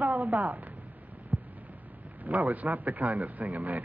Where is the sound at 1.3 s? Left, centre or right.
Centre.